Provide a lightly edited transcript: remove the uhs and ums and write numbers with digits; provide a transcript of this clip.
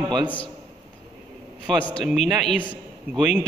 Examples. First, Meena is going.